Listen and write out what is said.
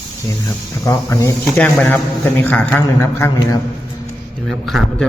นี่นะครับ แล้วก็อันนี้ที่แจ้งไปนะครับ จะมีขาข้างหนึ่งนะครับ ข้างนี้นะครับ เห็นไหมครับขามันจะ